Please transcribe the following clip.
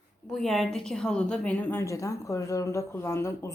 Bu yerdeki halı da benim önceden koridorumda kullandığım.